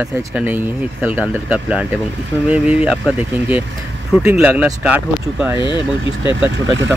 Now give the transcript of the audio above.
Size का नहीं है, 1 साल का अंदर का प्लांट। एवं इसमें भी आपका देखेंगे फ्रूटिंग लगना स्टार्ट हो चुका है एवं जिस टाइप का छोटा छोटा।